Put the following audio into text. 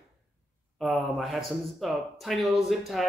I have some tiny little zip ties.